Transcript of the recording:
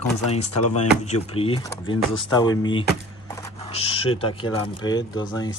Zainstalowałem w dziupli, więc zostały mi trzy takie lampy do zainstalowania.